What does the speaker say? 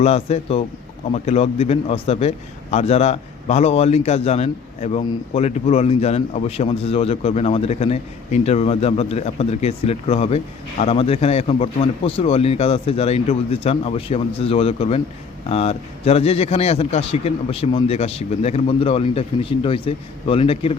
খোলা আছে, তো আমাকে লক দিবেন হোয়াটসঅ্যাপে। আর যারা ভালো ওয়েল্ডিং কাজ জানেন এবং কোয়ালিটিফুল ওয়েল্ডিং জানেন, অবশ্যই আমাদের সাথে যোগাযোগ করবেন। আমাদের এখানে ইন্টারভিউর মধ্যে আপনাদেরকে সিলেক্ট করা হবে। আর আমাদের এখানে এখন বর্তমানে প্রচুর ওয়েল্ডিং কাজ আছে, যারা ইন্টারভিউ দিতে চান অবশ্যই আমাদের সাথে যোগাযোগ করবেন। আর যারা যে যেখানেই আছেন কাজ শিখেন, অবশ্যই মন দিয়ে কাজ শিখবেন। দেখেন বন্ধুরা, ওয়েল্ডিংটা ফিনিশিংটা হয়েছে। তো ওয়েল্ডিংটা কীরকম।